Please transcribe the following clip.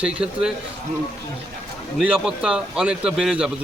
সেই ক্ষেত্রে নিরাপত্তা অনেকটা বেড়ে যাবে।